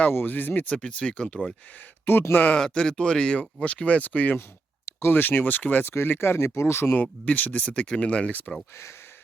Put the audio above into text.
Візьміть це під свій контроль. Тут на території Вашківецької, колишньої Вашківецької лікарні порушено більше 10 кримінальних справ.